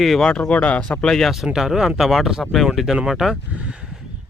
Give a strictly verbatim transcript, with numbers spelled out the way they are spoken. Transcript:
Water కూడా supply చేస్తుంటారు. అంత వాటర్ సప్లై ఉండిద్ది అనమాట.